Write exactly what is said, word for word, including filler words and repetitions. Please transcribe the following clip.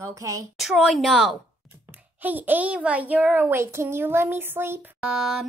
okay? Troy, no. Hey, Ava, you're awake. Can you let me sleep? Um,